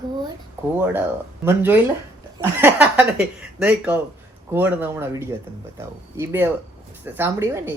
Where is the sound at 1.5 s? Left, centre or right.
Centre.